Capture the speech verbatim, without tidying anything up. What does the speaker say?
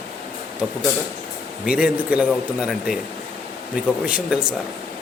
తప్పు కదా. మీరే ఎందుకు ఇలాగ అవుతున్నారంటే మీకు ఒక విషయం తెలుసా?